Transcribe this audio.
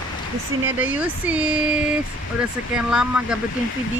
Di sini ada Yusuf. Udah sekian lama gak bikin video.